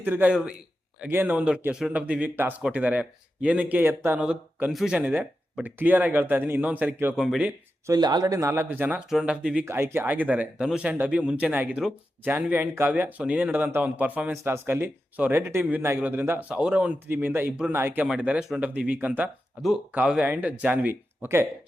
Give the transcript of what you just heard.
ತಿರ್ಗಾ ಅಗೇನ್ ಒಂದು student of the week task ಕೊಟ್ಟಿದ್ದಾರೆ. ಏನಕ್ಕೆ ಎತ್ತ ಅನ್ನೋದು ಕನ್ಫ್ಯೂಷನ್ ಇದೆ, ಬಟ್ ಕ್ಲಿಯರ್ ಆಗಿ ಹೇಳ್ತಾ ಇದ್ದೀನಿ, ಇನ್ನೊಂದ್ಸರಿ ಕೇಳ್ಕೊಂಬಿಡಿ. ಸೊ ಇಲ್ಲಿ ಆಲ್ರೆಡಿ ನಾಲ್ಕು ಜನ student of the weak ಆಯ್ಕೆ ಆಗಿದ್ದಾರೆ. ಧನುಷ್ ಅಂಡ್ ಅಭಿ ಮುಂಚೆನೇ ಆಗಿದ್ರು, ಜಾನ್ವಿ and Kavya. So ನಿನ್ನೆ ನಡೆದಂತ ಒಂದು ಪರ್ಫಾರ್ಮೆನ್ಸ್ ಟಾಸ್ಕ್ ಅಲ್ಲಿ so red team win ಆಗಿರೋದ್ರಿಂದ, ಸೊ ಅವರ ಒಂದು ಟೀಮಿಂದ ಇಬ್ಬರನ್ನ ಆಯ್ಕೆ ಮಾಡಿದ್ದಾರೆ student of the weak ಅಂತ. ಅದು ಕಾವ್ಯ and Janhvi. Okay.